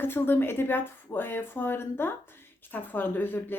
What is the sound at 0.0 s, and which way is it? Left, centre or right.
A woman's voice, left.